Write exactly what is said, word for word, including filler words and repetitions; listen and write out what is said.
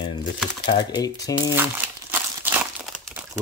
And this is pack eighteen.